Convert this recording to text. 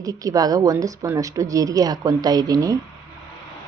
ಇದಕ್ಕಿವಾಗ 1 ಸ್ಪೂನಷ್ಟು ಜೀರಿಗೆ ಹಾಕ್ಕೊತಾ ಇದ್ದೀನಿ.